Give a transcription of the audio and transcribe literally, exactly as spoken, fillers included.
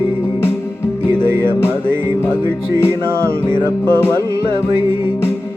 இதயமதை மகிழ்ச்சியினால் நிரப்ப வல்லவை.